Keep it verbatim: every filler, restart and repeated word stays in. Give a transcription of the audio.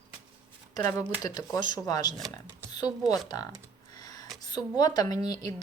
Треба бути також уважними. Субота. Субота мені іде.